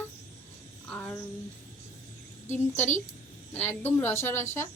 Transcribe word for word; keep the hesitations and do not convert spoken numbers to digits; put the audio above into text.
আর ডিম কারি, মানে একদম রসা রসা।